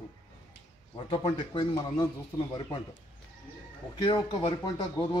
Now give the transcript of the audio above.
వడ్ల పంట ఎక్కువైంది, మనందరం చూస్తున్నాం. వరి పంట ఒకే ఒక్క వరి పంట గోధుమ.